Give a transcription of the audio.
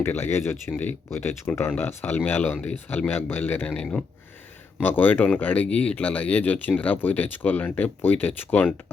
Luggage వచ్చింది, పోయి తెచ్చుకుంటా ఉండా. సాల్మియాలో ఉంది. సాల్మియాకు బయలుదేరినా నేను. మా కోయటోనికి అడిగి ఇట్లా లగేజ్ వచ్చిందిరా పోయి తెచ్చుకోవాలంటే పోయి తెచ్చుకో.